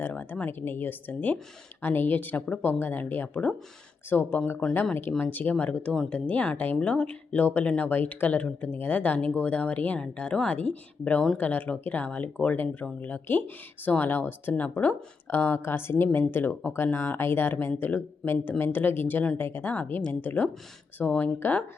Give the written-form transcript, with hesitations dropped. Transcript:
తర్వాత మనకి నెయ్యి వస్తుంది. ఆ నెయ్యి వచ్చినప్పుడు పొంగదండి అప్పుడు. సో పొంగకుండా మనకి మంచిగా మరుగుతూ ఉంటుంది. ఆ టైంలో లోపల ఉన్న వైట్ కలర్ ఉంటుంది కదా, దాన్ని గోదావరి అని అంటారు. అది బ్రౌన్ కలర్లోకి రావాలి, గోల్డెన్ బ్రౌన్లోకి. సో అలా వస్తున్నప్పుడు కాసిన్ని మెంతులు, ఒక 5-6 మెంతులు, మెంతులో గింజలు ఉంటాయి కదా, అవి మెంతులు. సో ఇంకా.